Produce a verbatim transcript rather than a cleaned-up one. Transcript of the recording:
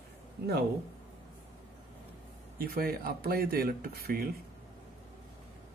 Now if I apply the electric field.